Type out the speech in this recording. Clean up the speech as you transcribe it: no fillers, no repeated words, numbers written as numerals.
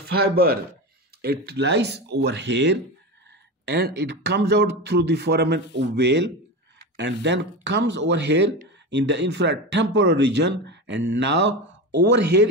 Fiber, it lies over here and it comes out through the foramen ovale and then comes over here in the infratemporal region, and now over here.